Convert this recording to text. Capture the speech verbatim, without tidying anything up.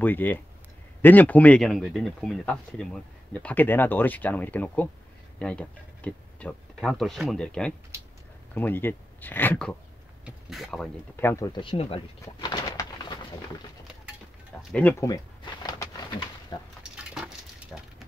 보이게. 내년 봄에 얘기하는 거예요. 내년 봄에 이제 따뜻해지면 이제 밖에 내놔도 얼어 죽지 않으면 이렇게 놓고 그냥 이렇게, 이렇게 저 배양토를 심으면 돼, 이렇게. 그러면 이게 잘 커. 이제 봐봐, 이제 배양토를 또 심는 거 알려줄게. 자, 자, 이렇게, 이렇게. 자, 내년 봄에. 응, 자, 자.